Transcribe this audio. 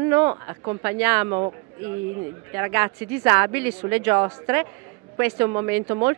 Accompagniamo i ragazzi disabili sulle giostre. Questo è un momento molto